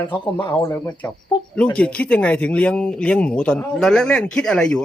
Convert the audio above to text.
เขาก็มาเอาเลยมาจับปุ๊บ ลุงจิตคิดยังไงถึงเลี้ยงหมูตอนแรกๆคิดอะไรอยู่?